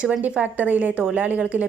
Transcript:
കശുവണ്ടി ഫാക്ടറിയിലെ തൊഴിലാളികൾക്ക്.